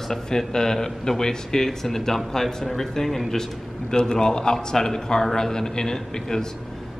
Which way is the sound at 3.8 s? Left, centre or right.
Left.